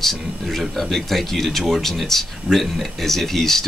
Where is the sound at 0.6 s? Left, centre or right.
Centre.